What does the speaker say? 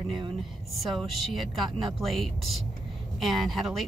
So she had gotten up late and had a late